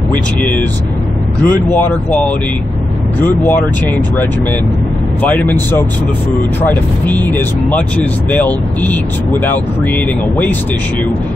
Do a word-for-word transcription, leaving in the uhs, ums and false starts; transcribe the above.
Which is good water quality, good water change regimen, vitamin soaks for the food, try to feed as much as they'll eat without creating a waste issue.